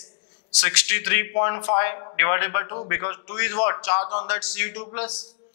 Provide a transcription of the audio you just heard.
63.5 divided by 2, because 2 is what? Charge on that Cu2 plus.